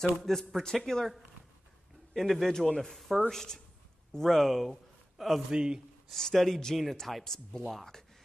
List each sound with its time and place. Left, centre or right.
0.0 s speech: centre
2.1 s speech: centre
5.1 s a sound: centre
5.5 s speech: right
6.0 s speech: centre